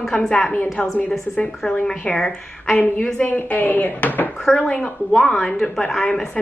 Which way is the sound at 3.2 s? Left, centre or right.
Left.